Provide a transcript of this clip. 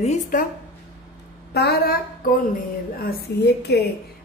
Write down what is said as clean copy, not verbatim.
Para con él. Así es que